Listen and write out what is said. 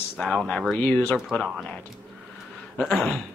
That I'll never use or put on it.